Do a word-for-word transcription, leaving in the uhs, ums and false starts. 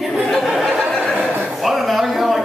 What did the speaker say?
I don't know, you know, like.